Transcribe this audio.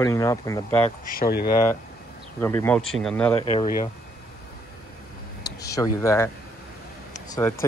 Putting up in the back, I'll show you that. We're gonna be mulching another area. Show you that. So that